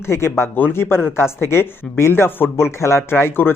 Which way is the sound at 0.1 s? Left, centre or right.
Left.